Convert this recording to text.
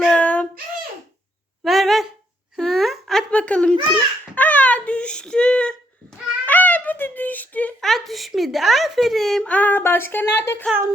Ver ver. Ha, at bakalım içine. Aa, düştü. Aa, bu da düştü. Aa, düşmedi. Aferin. Aa, başka nerede kalmış?